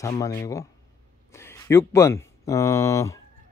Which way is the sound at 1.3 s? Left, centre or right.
Centre.